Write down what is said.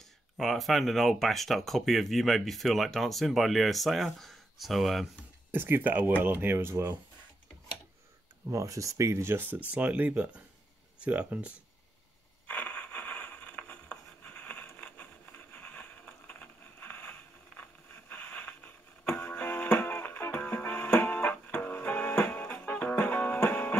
Right, I found an old bashed up copy of You Made Me Feel Like Dancing by Leo Sayer. So let's give that a whirl on here as well. I might have to speed adjust it slightly, but see what happens.